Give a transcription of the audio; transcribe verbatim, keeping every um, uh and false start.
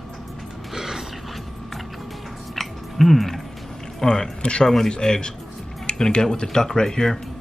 Mmm. All right, let's try one of these eggs. I'm gonna get it with the duck right here.